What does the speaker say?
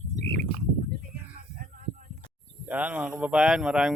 Yan mga kababayan, maraming